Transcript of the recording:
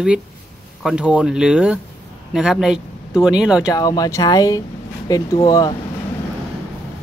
Switch Control หรือ นะครับในตัวนี้เราจะเอามาใช้เป็นตัว